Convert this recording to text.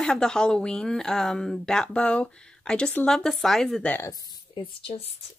I have the Halloween bat bow. I just love the size of this. It's just